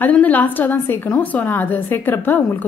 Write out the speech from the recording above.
அது வந்து லாஸ்ட்டாக தான் சேர்க்கணும். ஸோ நான் அதை சேர்க்குறப்ப உங்களுக்கு